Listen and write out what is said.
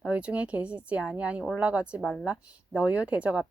너희 중에 계시지 아니하니 올라가지 말라. 너희의 대적.